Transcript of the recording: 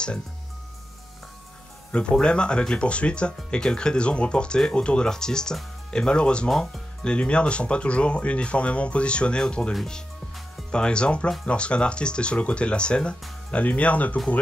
Scène. Le problème avec les poursuites est qu'elles créent des ombres portées autour de l'artiste, et malheureusement, les lumières ne sont pas toujours uniformément positionnées autour de lui. Par exemple, lorsqu'un artiste est sur le côté de la scène, la lumière ne peut couvrir